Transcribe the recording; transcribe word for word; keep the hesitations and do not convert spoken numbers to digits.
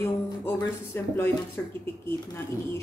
Yung Overseas Employment Certificate na ini-issue.